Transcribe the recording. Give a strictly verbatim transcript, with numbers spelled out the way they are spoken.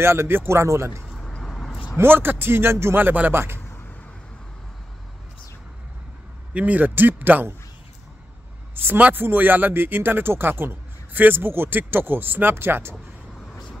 Yala ndi Qur'an landi. Mol ka tiñan jumale bala bake. Imira deep down. Smartphone o yala ndi internet o ka kono. Facebook o, TikTok o, Snapchat.